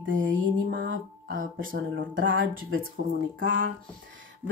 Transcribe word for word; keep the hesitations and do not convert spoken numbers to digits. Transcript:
De inima a persoanelor dragi, veți comunica.